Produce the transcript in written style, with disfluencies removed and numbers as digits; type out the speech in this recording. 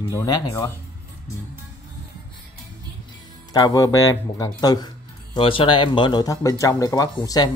Độ nét này các bác. KVBM 1400. Rồi sau đây em mở nội thất bên trong để các bác cùng xem.